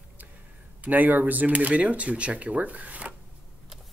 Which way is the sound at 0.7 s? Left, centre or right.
Right.